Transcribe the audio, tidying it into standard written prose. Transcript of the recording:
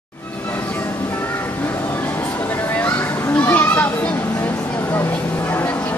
Swimming around. You can't stop swimming, you're still going.